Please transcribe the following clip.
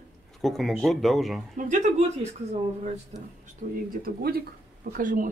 Сколько ему, год, да, уже? Ну, где-то год ей сказала врач, да, что ей где-то годик. Покажи мой.